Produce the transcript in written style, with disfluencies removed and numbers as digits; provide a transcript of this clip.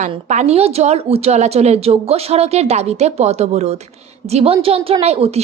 পানীয় জল ও চলাচলের যোগ্য সড়কের দাবিতে পথ অবরোধ। জীবন যন্ত্রণায় অতি।